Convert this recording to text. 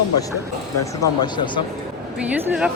Başla. Ben şuradan başlarsam. Bir 100 lira.